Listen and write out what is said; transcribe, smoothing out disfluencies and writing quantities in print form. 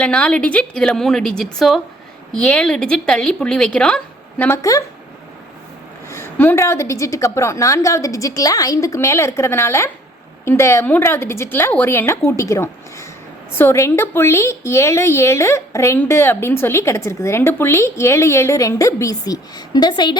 4 digit, இதில் 3 digit. So 7 digit தள்ளி புள்ளி வைக்கிறோம். நமக்கு மூன்றாவது டிஜிட்டுக்கு அப்புறம் நான்காவது டிஜிட்டில் 5க்கு மேலே இருக்கிறதுனால இந்த மூன்றாவது டிஜிட்டில் ஒரு எண்ணை கூட்டிக்கிறோம். ஸோ 2.772 அப்படின்னு சொல்லி கிடச்சிருக்குது. 2.772 பிசி. இந்த சைடு.